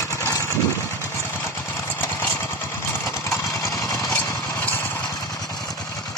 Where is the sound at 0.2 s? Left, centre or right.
Left.